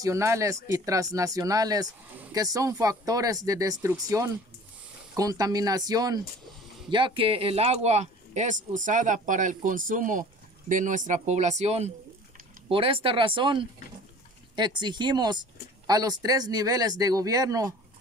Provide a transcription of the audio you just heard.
Nacionales y transnacionales que son factores de destrucción, contaminación, ya que el agua es usada para el consumo de nuestra población. Por esta razón, exigimos a los tres niveles de gobierno.